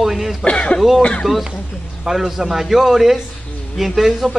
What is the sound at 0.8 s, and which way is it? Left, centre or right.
Speech, centre.